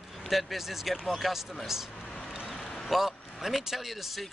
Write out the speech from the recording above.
that business get more customers? Well, let me tell you the secret.